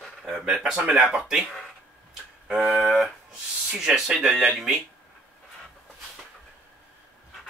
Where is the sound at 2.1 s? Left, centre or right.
Centre.